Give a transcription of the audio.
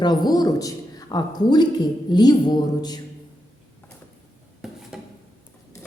Праворуч, а кульки ліворуч.